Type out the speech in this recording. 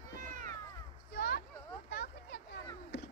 Все?